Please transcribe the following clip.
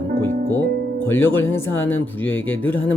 담고 있고 권력을 행사하는 부류에게 늘 하는